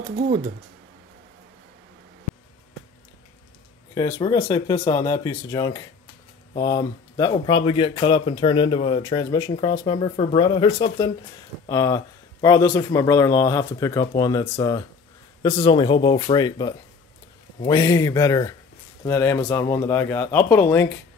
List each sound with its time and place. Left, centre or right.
3.9 s speech: centre